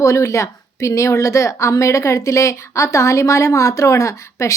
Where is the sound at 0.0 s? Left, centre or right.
Left.